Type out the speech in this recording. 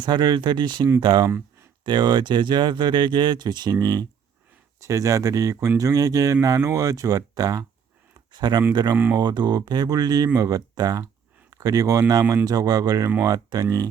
감사를 드리신 다음 떼어 제자들에게 주시니 제자들이 군중에게 나누어 주었다. 사람들은 모두 배불리 먹었다. 그리고 남은 조각을 모았더니.